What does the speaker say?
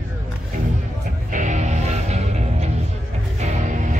(no speech)